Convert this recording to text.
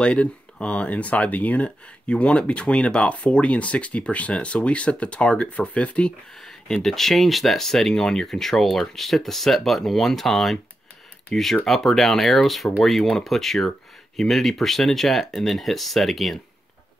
Inside the unit. You want it between about 40 and 60%. So we set the target for 50. And to change that setting on your controller, just hit the set button one time, use your up or down arrows for where you want to put your humidity percentage at, and then hit set again.